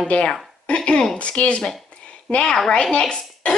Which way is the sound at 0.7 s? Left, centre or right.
Centre.